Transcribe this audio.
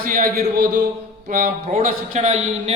ಆಗಿರ್ಬೋದು, ಪ್ರೌಢ ಶಿಕ್ಷಣ ಈ ಇನ್ನೇ.